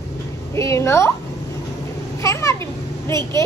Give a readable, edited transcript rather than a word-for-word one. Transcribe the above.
Do you know? Saya mau dibeli.